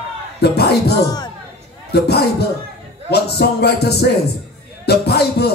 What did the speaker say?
The Bible. The Bible. One songwriter says, the Bible.